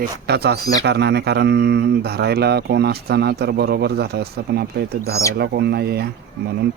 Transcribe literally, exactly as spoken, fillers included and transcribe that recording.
एकटाच असल्या कारणाने, कारण धरायला कोण असतं ना तर बरोबर झालं असतं, पण आपल्या इथे धरायला कोण नाही आहे म्हणून.